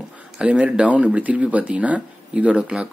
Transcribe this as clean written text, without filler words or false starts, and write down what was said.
அதேமாதிரி டவுன் இப்படி திருப்பி பார்த்தீங்கன்னா இதோட கிளாக்.